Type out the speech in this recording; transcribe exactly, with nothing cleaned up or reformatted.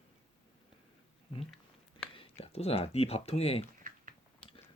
응? 야, 또순아, 네 밥통에.